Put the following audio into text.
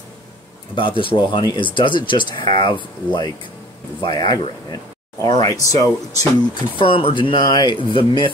About this royal honey is, does it just have, like, Viagra in it? All right, so to confirm or deny the myth.